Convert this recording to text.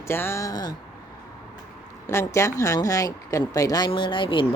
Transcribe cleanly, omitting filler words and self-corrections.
จ้า หลังจากห่างหายกันไปหลายมื้อหลายเว็น